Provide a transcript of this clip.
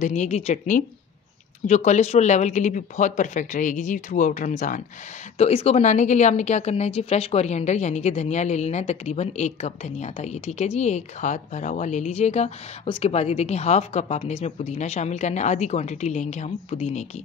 धनिया की चटनी जो कोलेस्ट्रॉल लेवल के लिए भी बहुत परफेक्ट रहेगी जी थ्रू आउट रमज़ान। तो इसको बनाने के लिए आपने क्या करना है जी, फ्रेश कोरिएंडर यानी कि धनिया ले लेना है, तकरीबन 1 कप धनिया था ये, ठीक है जी, एक हाथ भरा हुआ ले लीजिएगा। उसके बाद ये देखिए हाफ कप आपने इसमें पुदीना शामिल करना है, आधी क्वांटिटी लेंगे हम पुदीने की।